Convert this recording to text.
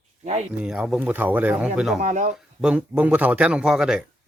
ไง นี่เอาเบิ้งบัวเถาก็ได้เอาพี่น้อง มาแล้ว เบิ้งบัวเถาแทนหลวงพ่อก็ได้